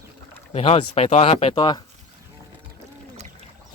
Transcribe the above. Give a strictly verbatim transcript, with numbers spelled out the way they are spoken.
นี่เราไปต่อครับไปต่อ